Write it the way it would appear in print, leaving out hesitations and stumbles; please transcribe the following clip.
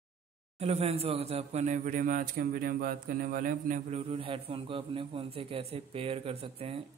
Hello friends, स्वागत है आपका नए वीडियो में। आज के हम वीडियो में बात करने वाले हैं अपने ब्लूटूथ हेडफोन को अपने फ़ोन से कैसे पेयर कर सकते हैं।